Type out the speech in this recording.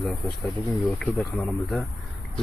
Arkadaşlar, bugün YouTube kanalımızda.